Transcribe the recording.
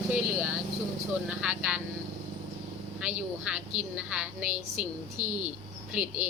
ช่วยเหลือชุมชนนะคะ การ หาอยู่หากินนะคะ ในสิ่งที่ผลิตเอง